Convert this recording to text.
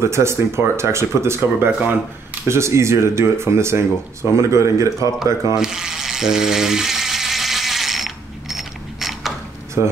The testing part to actually put this cover back on, it's just easier to do it from this angle. So I'm going to go ahead and get it popped back on, and so